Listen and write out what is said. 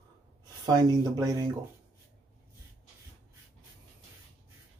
Finding the blade angle.